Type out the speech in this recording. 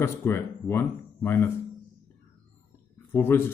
का square 1 minus 4 4।